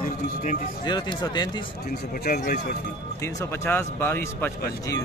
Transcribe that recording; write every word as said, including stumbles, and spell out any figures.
Zero तीन सौ तैंतीस। जीरो तीन सौ तैंतीस। तीन सौ पचास बाईस पचपन। तीन सौ पचास बाईस पचपन जी।